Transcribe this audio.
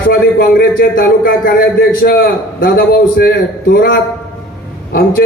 राष्ट्रवादी काँग्रेसचे तालुका कार्याध्यक्ष दादाभाऊ थोरात, आमचे.